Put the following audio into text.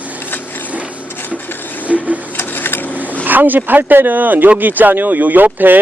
항시 팔 때는 여기 있잖아요. 요 옆에.